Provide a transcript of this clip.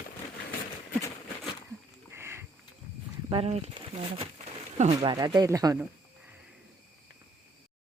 ಬರೋ ಇಲ್ಲಿ, ಬರೋ. ಬರೋದೇ ಇಲ್ಲ ಅವನು.